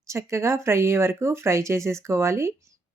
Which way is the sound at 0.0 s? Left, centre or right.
Right.